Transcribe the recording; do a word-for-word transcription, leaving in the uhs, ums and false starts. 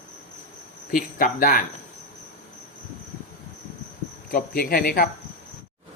พลิกกลับด้าน จบเพียงแค่นี้ครับ